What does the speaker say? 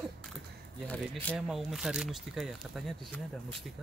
Ya, hari ini saya mau mencari mustika ya. Katanya di sini ada mustika.